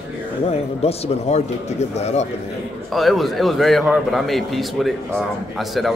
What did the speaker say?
Well, it must have been hard to give that up in the end. Oh, it was very hard, but I made peace with it. I said I